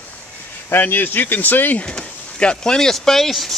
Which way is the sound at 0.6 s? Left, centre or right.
Left.